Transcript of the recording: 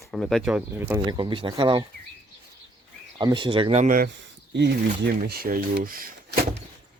Pamiętajcie, żeby tam do niego wbić na kanał. A my się żegnamy i widzimy się już.